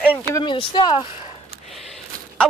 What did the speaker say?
And giving me the stuff, I